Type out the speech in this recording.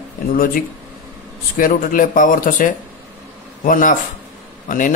એનું logic, square root એટલે power થશે વન હાફ અને એના.